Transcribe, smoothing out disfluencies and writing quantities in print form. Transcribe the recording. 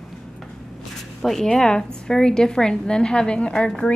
But yeah, it's very different than having our green.